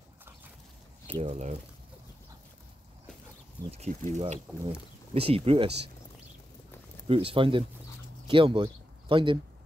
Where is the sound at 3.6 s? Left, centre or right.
Right.